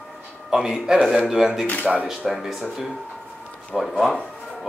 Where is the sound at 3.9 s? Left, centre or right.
Centre.